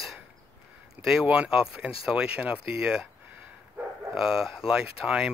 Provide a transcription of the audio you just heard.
Day one of installation of the Lifetime.